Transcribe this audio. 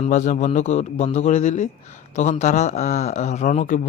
বাজনা বন্ধ করে দিলি। তখন তারা রনকে।